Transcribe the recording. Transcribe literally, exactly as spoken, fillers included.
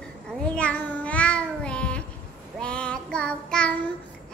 Răng ra quẹ quẹ cô cân.